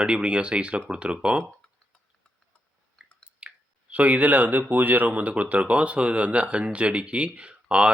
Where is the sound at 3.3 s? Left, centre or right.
Right.